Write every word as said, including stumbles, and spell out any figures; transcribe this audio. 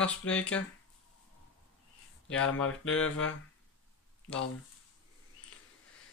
Afspreken. Jaarmarkt Leuven. Dan.